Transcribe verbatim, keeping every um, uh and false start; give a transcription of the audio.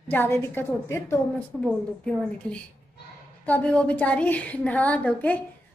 ज़्यादा दिक्कत होती है तो मैं उसको बोल देती हूँ आने के लिए। तो अभी वो बेचारी नहा धो के।